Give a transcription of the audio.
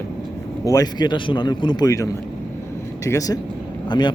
ওয়াইফকে এটা শোনানোর কোনো প্রয়োজন নাই, ঠিক আছে? আমি।